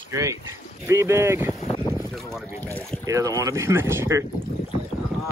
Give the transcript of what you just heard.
Great. Be big. He doesn't want to be measured. He doesn't want to be measured.